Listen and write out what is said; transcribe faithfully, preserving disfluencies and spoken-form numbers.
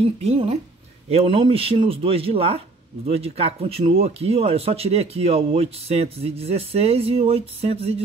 Limpinho, né? Eu não mexi nos dois de lá. Os dois de cá continuam aqui, ó. Eu só tirei aqui, ó, o oitocentos e dezesseis e o oitocentos e dezoito.